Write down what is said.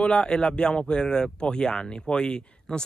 E l'abbiamo per pochi anni, poi non.